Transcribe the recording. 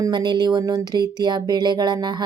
ಮನೇಲಿ ಒಂದೊಂದು ರೀತಿಯ ಬೇಳೆಗಳನ್ನು.